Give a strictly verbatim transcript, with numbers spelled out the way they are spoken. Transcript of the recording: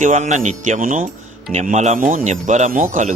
వలన నిత్యమును నిమ్మలము నిబ్బరము కలుగు.